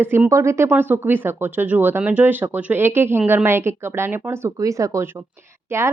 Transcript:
Simple રીતે પણ સૂકવી શકો છો. જુઓ, તમે જોઈ શકો છો, એક એક હેંગરમાં એક એક કપડાને પણ સૂકવી શકો છો. ત્યાર.